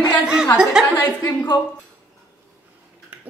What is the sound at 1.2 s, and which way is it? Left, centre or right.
Speech, left.